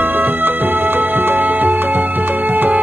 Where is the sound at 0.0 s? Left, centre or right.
Right.